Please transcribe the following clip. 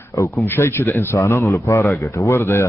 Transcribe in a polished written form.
او کوم شی چې د انسانانو لپاره ګټور دی.